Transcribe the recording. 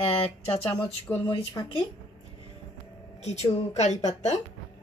1 চা চামচ গোলমরিচ ফাঁকি, কিছু কারি পাতা।